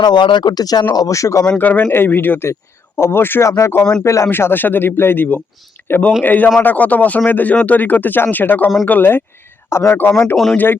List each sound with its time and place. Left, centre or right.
0.0 s speech: left
0.9 s speech: left
1.5 s speech: left
4.3 s speech: left
10.3 s speech: centre